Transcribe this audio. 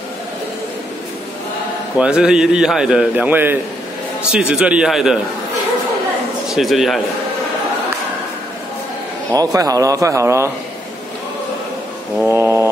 果然是厉害的，两位戏子最厉害的，戏子最厉害的。哦，快好了，快好了。哦。